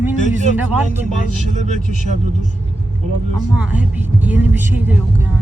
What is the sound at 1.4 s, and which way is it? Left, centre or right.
Speech, right.